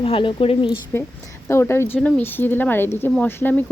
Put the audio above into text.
ভালো করে মিশবে, তো ওটা ওই জন্য মিশিয়ে দিলাম। আর এদিকে মশলা আমি।